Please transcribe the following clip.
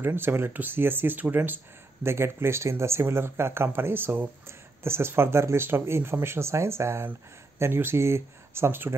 Similar to CSE students, they get placed in the similar company. So this is further list of information science, and then you see some students.